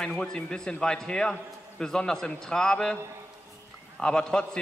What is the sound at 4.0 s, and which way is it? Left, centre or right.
Speech, centre.